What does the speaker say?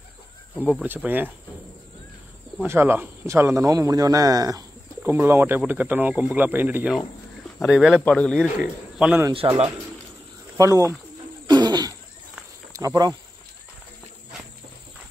ரொம்ப பிடிச்ச பையன். மாஷா அல்லாஹ், இன்ஷா அல்லாஹ் அந்த நோம்பு முடிஞ்சோடனே கொம்புலாம் ஓட்டையை போட்டு கட்டணும், கொம்புக்கெல்லாம் பெயிண்ட் அடிக்கணும், நிறைய வேலைப்பாடுகள் இருக்குது, பண்ணணும் இன்ஷா அல்லாஹ், பண்ணுவோம். அப்புறம்.